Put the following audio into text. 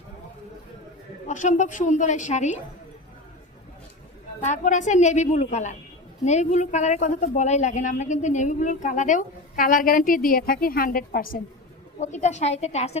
অসম্ভব সুন্দর এই শাড়ি। তারপর আছে navy blue colour. Navy blue কালারের কথা তো বলাই লাগে না, আমরা কিন্তু নেভি ব্লু কালারেও কালার গ্যারান্টি দিয়ে থাকি 100%। প্রতিটা শাড়িতে টার্সেল।